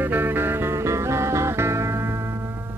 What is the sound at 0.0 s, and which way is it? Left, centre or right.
Music, right.